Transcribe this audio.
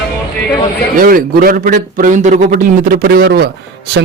यावेळी गुरुवारपेठेत प्रवीण दर्गोपाटील मित्र परिवार व.